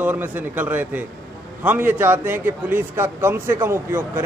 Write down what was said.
दौर में से निकल रहे थे। हम ये चाहते हैं कि पुलिस का कम से कम उपयोग करें।